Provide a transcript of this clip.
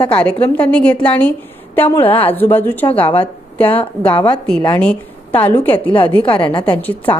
कार्यक्रम त्यांनी घेतला आणि त्यामुळं आजूबाजूच्या गावातील आणि तालुक्यातील अधिकाऱ्यांना त्यांची.